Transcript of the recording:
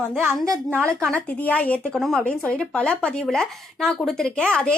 வந்து அந்த நாளுக்கான திதியாக ஏற்றுக்கணும் அப்படின்னு சொல்லிட்டு பல பதிவில் நான் கொடுத்துருக்கேன். அதே.